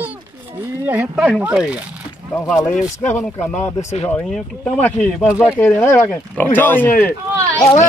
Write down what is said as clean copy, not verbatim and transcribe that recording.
E a gente tá junto aí. Então valeu, inscreva no canal, deixa seu joinha, que estamos aqui, Bando Vaqueirinho, né, Vaqueirinho? E o joinha aí. Valeu!